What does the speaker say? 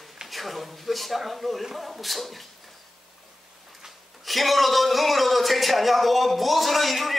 여러분, 이것이야말로 얼마나 무서운 일입니까? 힘으로도 능으로도 되지 아니하고 무엇으로 이루리?